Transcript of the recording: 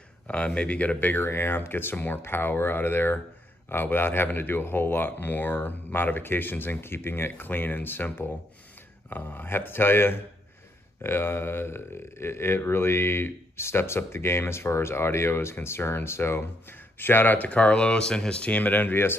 Maybe get a bigger amp, get some more power out of there without having to do a whole lot more modifications and keeping it clean and simple. I have to tell you, it really steps up the game as far as audio is concerned. So shout out to Carlos and his team at NVS